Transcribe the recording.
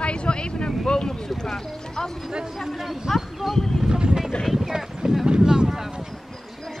Ga je zo even een boom opzoeken. Als het goed is hebben we dan 8 bomen die we zo meteen in één keer kunnen planten.